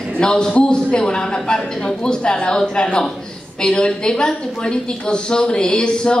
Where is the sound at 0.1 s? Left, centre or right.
Left.